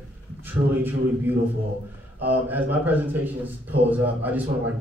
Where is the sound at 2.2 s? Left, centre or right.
Centre.